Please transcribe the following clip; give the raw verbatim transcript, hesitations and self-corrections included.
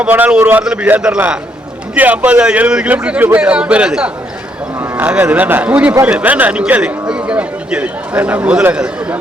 போனாலும் ஒரு வாரத்துல போய் சேர்ந்துடலாம். இங்கே ஐம்பது எழுபது கிலோமீட்டருக்கு போயிட்டு போயிடாது. ஆகாது, வேண்டாம், இல்ல, வேண்டாம், நிக்காது நிக்காது, வேண்டாம், முதல்ல ஆகாது.